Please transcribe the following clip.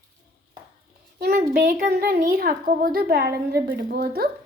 ನಿಮಗೆ ಬೇಕಂದ್ರೆ ನೀರು ಹಾಕ್ಕೋಬೋದು, ಬೇಡಂದ್ರೆ ಬಿಡ್ಬೋದು.